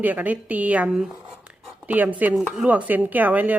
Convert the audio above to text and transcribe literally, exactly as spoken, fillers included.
เดียก็ได้เตรียม เตรียมเส้นลวกเส้นแก้วไว้เรียบ